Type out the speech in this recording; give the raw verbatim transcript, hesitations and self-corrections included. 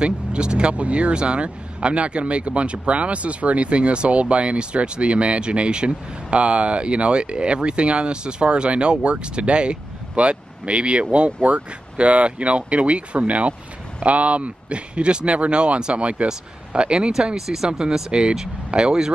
Just a couple years on her. I'm not gonna make a bunch of promises for anything this old by any stretch of the imagination. Uh, you know, it, everything on this, as far as I know, works today, but maybe it won't work, uh, you know, in a week from now. Um, you just never know on something like this. Uh, anytime you see something this age, I always